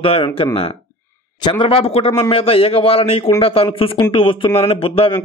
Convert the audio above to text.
వెంకన్న. చంద్రబాబు కుటుంబం మీద ఈగవాలనీయకుండా తాను చూసుకుంటూ వస్తున్నానని బుద్దా.